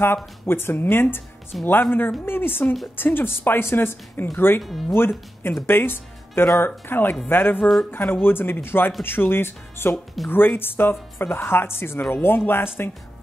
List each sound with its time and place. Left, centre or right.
0.0 s speech: left
4.6 s speech: centre
5.4 s speech: left